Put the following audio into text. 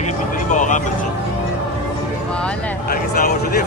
واقعا بچه. باله. اگه سوار شدی.